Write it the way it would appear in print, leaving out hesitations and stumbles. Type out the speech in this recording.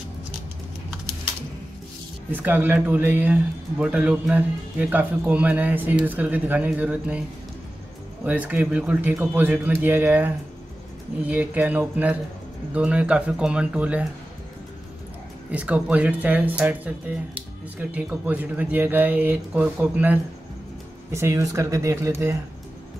इसका अगला टूल है ये बोतल ओपनर। ये काफ़ी कॉमन है, इसे यूज़ करके दिखाने की ज़रूरत नहीं। और इसके बिल्कुल ठीक अपोजिट में दिया गया है ये can opener. दोनों ही काफ़ी कॉमन टूल है। इसका अपोजिट साइड चलते हैं। इसके ठीक अपोजिट में दिया गया है एक कॉर्क ओपनर, इसे यूज़ करके देख लेते हैं।